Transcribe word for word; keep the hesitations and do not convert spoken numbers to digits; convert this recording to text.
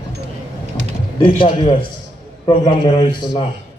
దీక్షా Divas programme నిర్వహిస్తున్న.